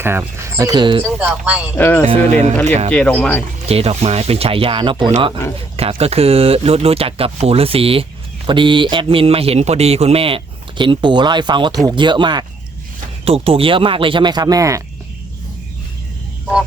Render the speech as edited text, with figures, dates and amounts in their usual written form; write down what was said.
ครับก็คือ ซื้อดอกไม้ เออซื้อเลนเขาเรียกเจดอกไม้ เจดอกไม้เป็นฉายาเนาะปู่เนาะครับก็คือรู้จักกับปู่ฤาษีพอดีแอดมินมาเห็นพอดีคุณแม่ เห็นปู่เล่าให้ฟังว่าถูกเยอะมาก ถูกเยอะมากเลยใช่ไหมครับแม่ ถูก